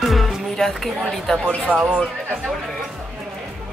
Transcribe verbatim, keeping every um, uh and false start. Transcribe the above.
Mirad qué bolita, por favor.